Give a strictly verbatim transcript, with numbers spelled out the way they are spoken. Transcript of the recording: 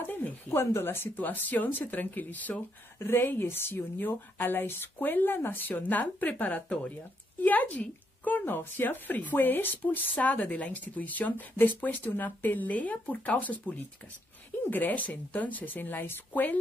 De México. Cuando la situación se tranquilizó, Reyes se unió a la Escuela Nacional Preparatoria y allí conoce a Frida. Fue expulsada de la institución después de una pelea por causas políticas. Ingresa entonces en la Escuela.